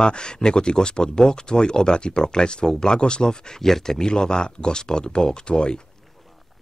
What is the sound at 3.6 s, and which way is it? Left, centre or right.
A man's voice, centre.